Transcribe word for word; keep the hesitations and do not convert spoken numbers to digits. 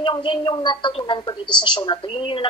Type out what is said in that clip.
Yung, yun yung natutunan ko dito sa show na to. Yun yung.